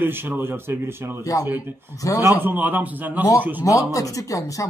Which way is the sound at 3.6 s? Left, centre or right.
Left.